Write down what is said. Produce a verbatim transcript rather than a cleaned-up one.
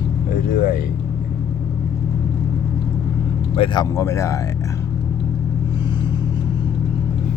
เรื่อยๆ ไม่ทำก็ไม่ได้